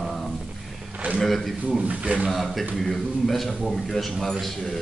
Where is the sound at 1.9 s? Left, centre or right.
Right.